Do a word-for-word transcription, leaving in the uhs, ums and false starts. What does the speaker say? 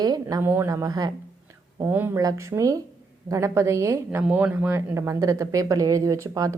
நமோ நமக, ஓம் லக்ஷ்மி கணபதையே நமோ நம என்ற மந்திரத்தை பேப்பரில் எழுதி வச்சு பார்த்து.